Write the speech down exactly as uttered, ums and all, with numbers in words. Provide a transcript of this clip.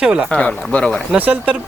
ठेवला. ठेवला, बरोबर आहे. नसेल तर.